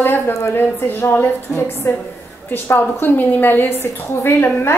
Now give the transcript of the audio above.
J'enlève le volume, j'enlève tout l'excès. Puis je parle beaucoup de minimalisme, c'est trouver le